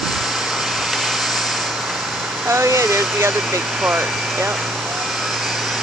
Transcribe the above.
Oh yeah, there's the other big part. Yep.